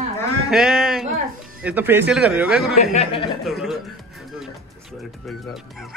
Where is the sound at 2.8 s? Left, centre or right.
Centre.